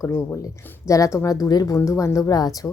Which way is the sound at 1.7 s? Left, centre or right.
Left.